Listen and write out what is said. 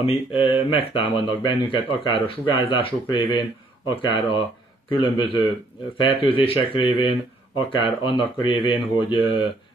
Ami megtámadnak bennünket, akár a sugárzások révén, akár a különböző fertőzések révén, akár annak révén, hogy